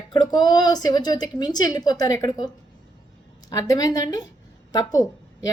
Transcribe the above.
ఎక్కడికో శివజ్యోతికి మించి వెళ్ళిపోతారు ఎక్కడికో. అర్థమైందండి? తప్పు.